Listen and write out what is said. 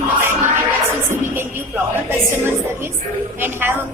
In the banking industry, so we can give proper customer service and have a